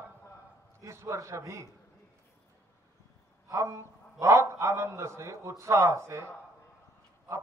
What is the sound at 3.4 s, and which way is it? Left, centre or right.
A man's voice, right.